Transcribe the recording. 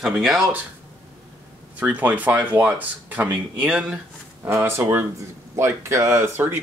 Coming out, 3.5 watts coming in. So we're like 30.